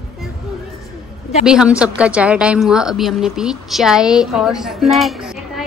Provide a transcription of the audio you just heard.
अभी हम सबका चाय टाइम हुआ, अभी हमने पी चाय और स्नैक्स।